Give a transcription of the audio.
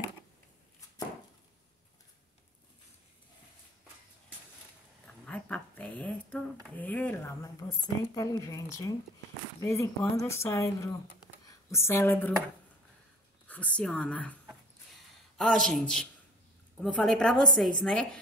Tá mais pra perto. Ela, mas você é inteligente, hein? De vez em quando o cérebro funciona. Ó, gente, como eu falei pra vocês, né?